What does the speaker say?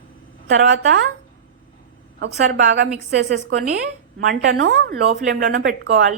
తర్వాత ఒకసారి బాగా మిక్స్ చేసేసుకొని మంటను లో ఫ్లేమ్లోనే పెట్టుకోవాలి.